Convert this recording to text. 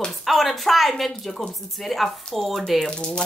I want to try Marc Jacobs. It's very affordable.